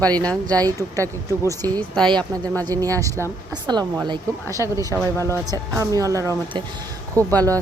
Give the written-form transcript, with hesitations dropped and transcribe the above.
পারি না, যাই টুকটাক একটু ঘুরছি, তাই আপনাদের মাঝে নিয়ে আসলাম। আসসালামু আলাইকুম, আশা করি সবাই ভালো আছেন। আমি আল্লাহর রহমতে খুব ভালো।